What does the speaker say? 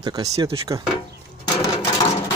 Така сіточка.